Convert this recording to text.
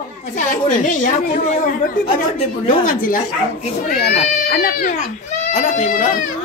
Sa ako ni, ya ko ni. Ay, birthday po niya. Dungan sila. Kinsa man yung anak? Anak niya. Anak niyo na?